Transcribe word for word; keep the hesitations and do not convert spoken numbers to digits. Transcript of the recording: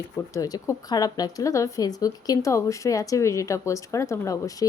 করতে হয়েছে, খুব খারাপ লাগছিলো। তবে ফেসবুকে কিন্তু অবশ্যই আছে ভিডিওটা পোস্ট করা, তোমরা অবশ্যই।